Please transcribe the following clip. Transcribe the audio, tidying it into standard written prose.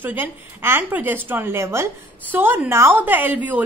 Estrogen and progesterone level. So now the alveoli